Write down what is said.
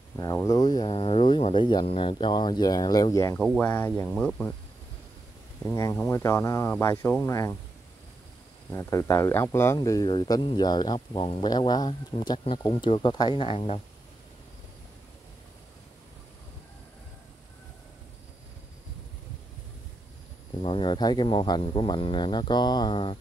Nào lưới mà để dành cho vàng leo vàng khổ qua, vàng mướp nữa. Để ngăn không có cho nó bay xuống nó ăn. Từ từ ốc lớn đi rồi tính, giờ ốc còn bé quá chắc nó cũng chưa có thấy nó ăn đâu. Thì mọi người thấy cái mô hình của mình nó có.